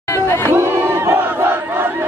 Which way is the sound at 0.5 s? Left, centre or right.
Right.